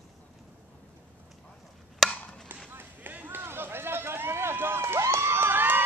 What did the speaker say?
Run it out, Josh. Run it out, Josh.